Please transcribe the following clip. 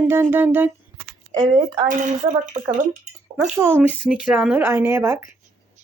Dön dön dön. Evet, aynamıza bak bakalım. Nasıl olmuşsun İkranur? Aynaya bak.